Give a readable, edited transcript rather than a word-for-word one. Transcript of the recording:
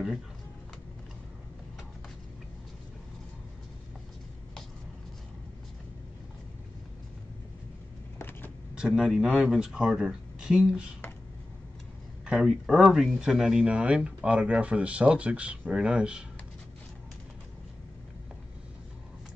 To 99, Vince Carter, Kings. Kyrie Irving to 99, autograph for the Celtics. Very nice.